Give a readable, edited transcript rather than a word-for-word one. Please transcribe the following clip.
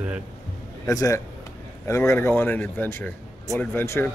That's it. And then we're going to go on an adventure. What adventure?